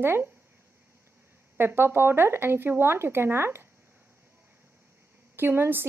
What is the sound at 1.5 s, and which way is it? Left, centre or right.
Speech, right.